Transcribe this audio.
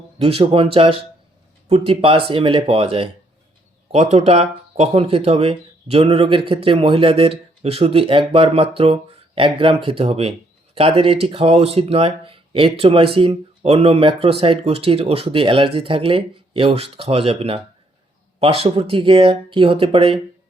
250 প্রতি 5 ml পাওয়া যায়। কতটা কখন খেতে হবে? যৌন রোগের ক্ষেত্রে মহিলাদের শুধু একবার মাত্র 1 গ্রাম খেতে হবে। কাদের এটি খাওয়া উচিত নয়? এরিথ্রোমাইসিন, অন্য ম্যাক্রোসাইড গোষ্ঠীর ওষুধে অ্যালার্জি থাকলে এ ওষুধ খাওয়া যাবে না। পার্শ্ব প্রতিক্রিয়া কী হতে পারে?